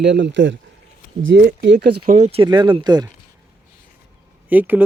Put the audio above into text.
नंतर जे एकच फळ चिरल्यानंतर 1 किलो.